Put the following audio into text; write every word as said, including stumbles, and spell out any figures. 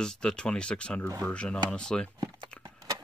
This is the twenty-six hundred version, honestly.